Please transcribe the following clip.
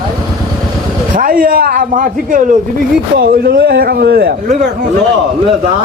খাইয়া মা ঠিক হলো, তুমি কি কও? ওই লই আসে কাম লই। লইবার সমস্যা। ল যা।